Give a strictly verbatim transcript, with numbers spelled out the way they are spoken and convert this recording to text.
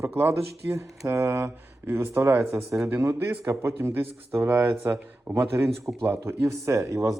Прокладочки, е, вставляється всередину диск, а потім диск вставляється в материнську плату. І все. І у вас